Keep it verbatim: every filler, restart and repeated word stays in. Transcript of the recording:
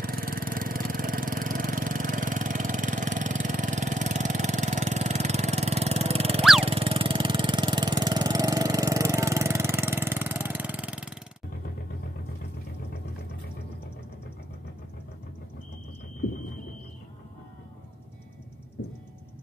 (no speech)